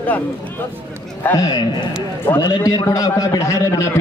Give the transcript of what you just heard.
है वॉलंटियर कोड़ा का बिहार रे।